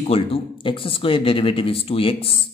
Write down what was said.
Equal to x square derivative is 2x.